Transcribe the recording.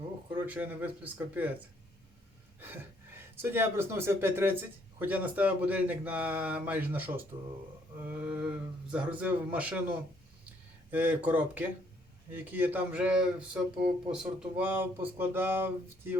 Ух, коротше, я не виспався капець. Сьогодні я проснувся в 5:30, хоча наставив будильник на майже на шосту. Загрузив в машину коробки, які я там вже все посортував, поскладав, ті.